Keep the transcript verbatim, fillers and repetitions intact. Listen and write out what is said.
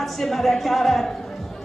Grazie Maria Chiara.